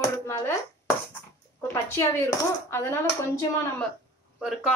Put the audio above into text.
போடுறதுனால பச்சையாகவே இருக்கும். அதனால் கொஞ்சமாக நம்ம ஒரு